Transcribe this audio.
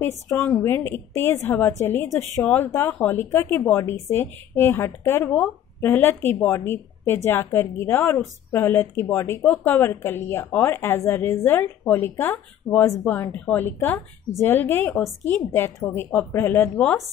पे strong wind, एक तेज़ हवा चली, जो शॉल था होलिका की बॉडी से ये हटकर वो प्रहलाद की बॉडी पे जाकर गिरा और उस प्रहलाद की बॉडी को कवर कर लिया और as a result Holika was burned, Holika जल गई और उसकी डेथ हो गई और प्रहलाद वॉज।